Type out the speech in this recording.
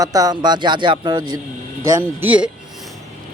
পাতা বা যা যা আপনারা দেন দিয়ে।